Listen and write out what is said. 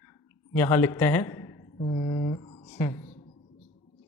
यहाँ लिखते हैं।